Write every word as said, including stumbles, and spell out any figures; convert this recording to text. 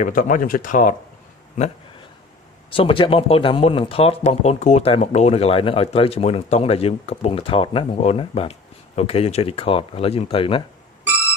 បន្ទាប់មកខ្ញុំចុចថតណា។ សូមបញ្ជាក់បងប្អូនថាមុននឹងថតបងប្អូនគួរតែមកដូរនៅកន្លែងហ្នឹងឲ្យត្រូវជាមួយនឹងតុងដែលយើងកំពុងតែថតណាបងប្អូនណា។ បាទ OK យើងចុច record ឥឡូវយើងទៅណា។